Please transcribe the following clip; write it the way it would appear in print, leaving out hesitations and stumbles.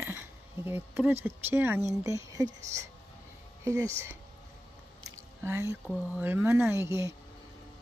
이게 부러졌지? 아닌데 해졌어. 해졌어. 아이고, 얼마나 이게.